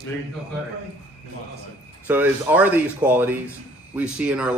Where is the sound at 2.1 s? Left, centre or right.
Centre.